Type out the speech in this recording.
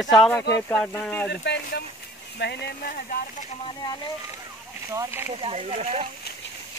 सारा खेत काटना है आज। रुपए इनकम महीने में 1000 रुपए कमाने वाले 100 रुपए।